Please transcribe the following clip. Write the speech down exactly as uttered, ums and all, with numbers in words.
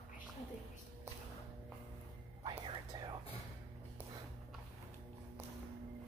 I just heard the I hear it too.